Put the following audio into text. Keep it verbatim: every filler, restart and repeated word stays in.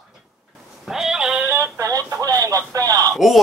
もうええって思ってくれへんかったやん。お。